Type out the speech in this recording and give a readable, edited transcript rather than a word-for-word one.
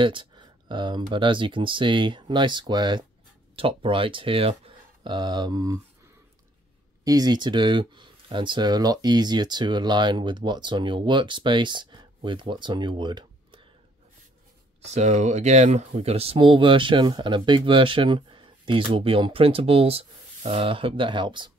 But as you can see, nice square, top right here, easy to do, and so a lot easier to align with what's on your workspace with what's on your wood. So again, we've got a small version and a big version. These will be on printables. Hope that helps.